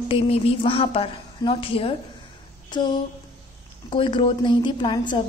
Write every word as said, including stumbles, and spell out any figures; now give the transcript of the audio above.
में भी वहाँ पर, not here, तो कोई ग्रोथ नहीं थी, प्लांट।